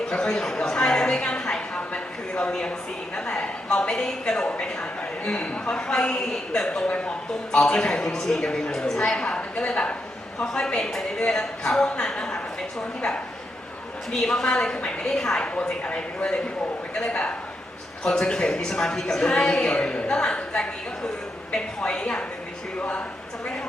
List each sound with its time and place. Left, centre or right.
0.1 s a woman's voice: centre
1.9 s a sound: left
2.5 s a woman's voice: centre
14.4 s a woman's voice: centre
15.4 s a woman's voice: left
22.8 s speech: left